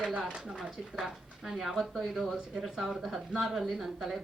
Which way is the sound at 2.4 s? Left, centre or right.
Centre.